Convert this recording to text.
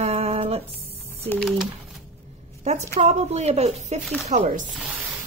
Let's see. That's probably about 50 colors.